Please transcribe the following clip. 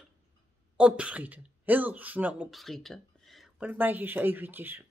Opschieten. Heel snel opschieten. Maar het meisje is eventjes.